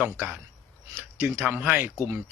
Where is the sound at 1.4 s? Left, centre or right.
Right.